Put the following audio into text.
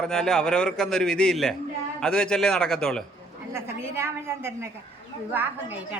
പറഞ്ഞാലും അവരവർക്കെന്നൊരു വിധിയില്ലേ, അത് വെച്ചല്ലേ നടക്കത്തുള്ളൂ. അല്ല, ശ്രീരാമചന്ദ്രനൊക്കെ വിവാഹം കഴിക്കണം.